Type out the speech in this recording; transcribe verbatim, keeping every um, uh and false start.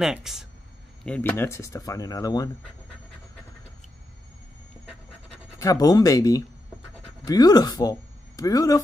X. It'd be nuts just to find another one. Kaboom, baby. Beautiful. Beautiful.